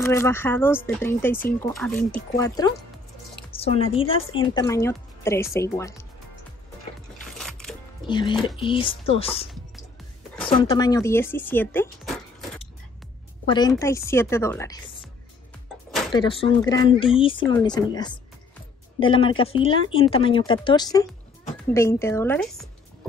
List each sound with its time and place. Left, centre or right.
0.0 s a woman's voice: centre
7.3 s music: centre
8.1 s a woman's voice: centre
10.6 s speech: centre
13.5 s speech: centre
16.1 s speech: centre